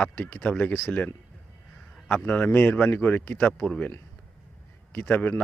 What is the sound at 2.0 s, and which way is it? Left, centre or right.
Speech, centre.